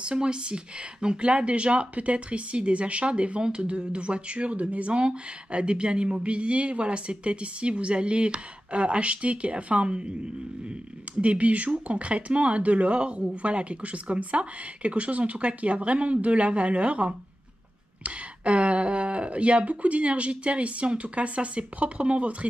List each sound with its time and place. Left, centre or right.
0.0 s speech: right
4.9 s speech: right
9.8 s speech: right
11.1 s speech: right
18.0 s speech: right